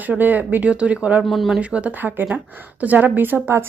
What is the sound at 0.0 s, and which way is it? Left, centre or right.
Speech, right.